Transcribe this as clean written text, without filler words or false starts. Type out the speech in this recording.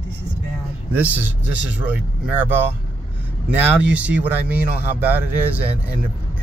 This is bad. This is really, Maribel. Now do you see what I mean on how bad it is? And.